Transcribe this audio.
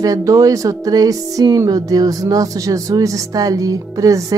Tiver dois ou três, sim, meu Deus, nosso Jesus está ali, presente.